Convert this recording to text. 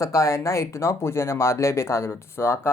ಕಾಯನ್ನು ಇಟ್ಟು ನಾವು ಪೂಜೆಯನ್ನು ಮಾಡಲೇಬೇಕಾಗಿರುತ್ತೆ. ಸೊ ಆ.